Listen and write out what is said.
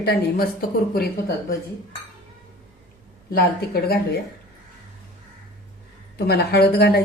आणि मस्त कुरकुरीत होतात भजी. लाल तिखट घालूया. तुम्हाला हळद घालायची.